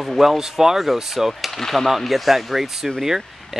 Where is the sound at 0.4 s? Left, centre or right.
Centre.